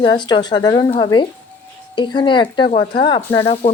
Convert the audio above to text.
Just অসাধারণ হবে। এখানে একটা কথা, আপনারা কোনো